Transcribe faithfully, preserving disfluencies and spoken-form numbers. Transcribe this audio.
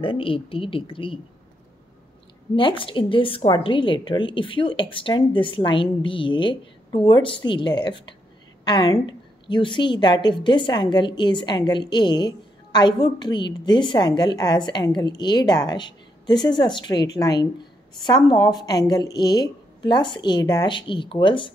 eighty degree. Next, in this quadrilateral, if you extend this line B A towards the left and you see that if this angle is angle A, I would treat this angle as angle A dash. This is a straight line. Sum of angle A plus A dash equals